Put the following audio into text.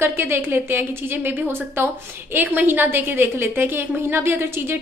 करके देख लेते हैं कि चीज़ें में भी हो सकता हो, एक महीना दे के देख लेते हैं कि एक महीना भी अगर चीज़ें।